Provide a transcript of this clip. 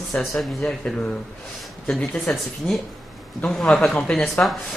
C'est assez abusé avec le quelle vitesse elle s'est finie. Donc on va pas camper, n'est-ce pas?